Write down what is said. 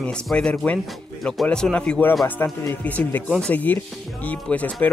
Mi Spider-Gwen, lo cual es una figura bastante difícil de conseguir y pues espero.